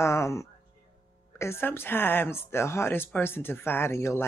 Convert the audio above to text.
And sometimes the hardest person to find in your life.